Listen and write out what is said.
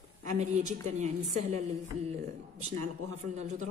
عملية جدا يعني سهلة باش نعلقوها في الجدران.